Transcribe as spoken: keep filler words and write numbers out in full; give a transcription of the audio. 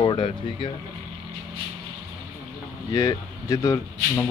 Road है, ठीक है। ये जिधर।